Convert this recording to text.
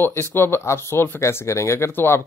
तो इसको अब आप सोल्व कैसे करेंगे? अगर तो आप